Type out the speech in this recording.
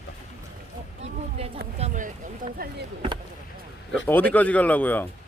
이곳의 장점을 엄청 살리고 있어. 어디까지 가려고요?